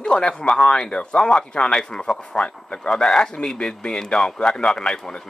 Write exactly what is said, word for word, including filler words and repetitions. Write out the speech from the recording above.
You gonna knife from behind though, so I'm keep trying to knife from the fucking front. Like, uh, that actually me being dumb, because I can knock a knife on this.